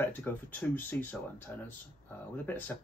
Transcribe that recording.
Better to go for two Seesaw antennas with a bit of separation.